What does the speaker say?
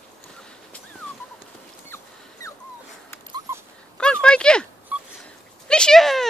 Kom, Spikeje. Liesje!